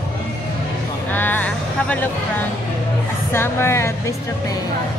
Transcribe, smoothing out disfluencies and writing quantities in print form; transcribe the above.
Have a look, Frank. A summer at Bistro.